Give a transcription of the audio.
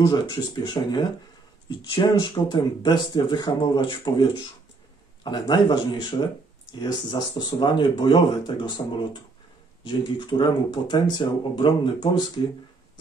Duże przyspieszenie i ciężko tę bestię wyhamować w powietrzu. Ale najważniejsze jest zastosowanie bojowe tego samolotu, dzięki któremu potencjał obronny Polski.